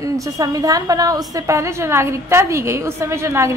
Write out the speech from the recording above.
जो संविधान बना उससे पहले जो नागरिकता दी गई उस समय जो